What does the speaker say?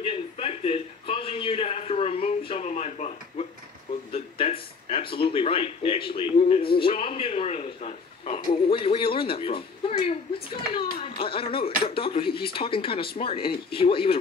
Get infected, causing you to have to remove some of my butt. Well, that's absolutely right, actually. So I'm getting rid of this knife. Oh. Where you learn that from? Mario, what's going on? I don't know. Doctor, he's talking kind of smart, and he was.